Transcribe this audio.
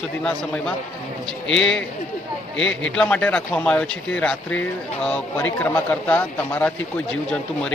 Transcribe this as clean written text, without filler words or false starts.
સુધીના સમયમાં એ એટલા માટે રાખવામાં આવ્યો છે કે રાત્રે પરિક્રમા કરતા તમારાથી કોઈ જીવજંતુ મરી.